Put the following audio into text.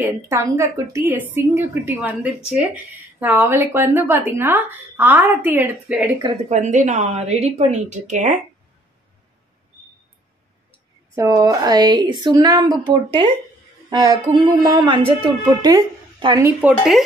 என் தங்க குட்டி, என் சிங்க குட்டி வந்துருச்சு. அவளுக்கு வந்து பார்த்திங்கன்னா ஆரத்தி எடுக்கிறதுக்கு வந்து நான் ரெடி பண்ணிகிட்ருக்கேன். ஸோ சுண்ணாம்பு போட்டு, குங்குமம் மஞ்சத்தூள் போட்டு, தண்ணி போட்டு.